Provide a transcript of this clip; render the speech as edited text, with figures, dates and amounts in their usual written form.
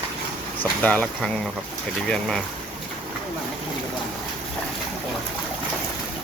สัปดาห์ละครั้งนะครับก็สิเวียนมา